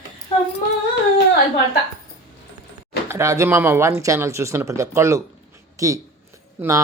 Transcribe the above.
అమ్మా అని పాడతా. రాజమామ వన్ ఛానల్ చూస్తున్న ప్రతి ఒక్కళ్ళకి నా.